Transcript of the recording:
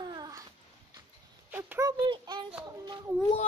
It probably ends.